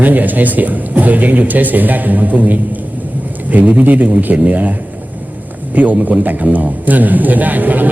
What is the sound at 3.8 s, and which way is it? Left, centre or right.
Speech, right.